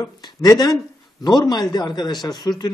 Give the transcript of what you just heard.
Neden? Normalde arkadaşlar sürtünme